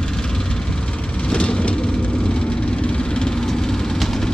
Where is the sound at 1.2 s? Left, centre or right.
Left; by 4.2 s centre.